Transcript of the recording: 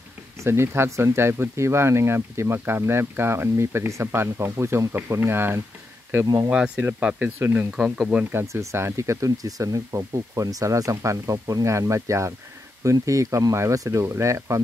สนิทัศน์สนใจพื้นที่ว่างในงานประติมากรรมและการมีปฏิสัมพันธ์ของผู้ชมกับผลงาน เธอมองว่าศิลปะเป็นส่วนหนึ่งของกระบวนการสื่อสารที่กระตุ้นจิตสำนึกของผู้คนสาระสำคัญของผลงานมาจากพื้นที่ความหมายวัสดุและความ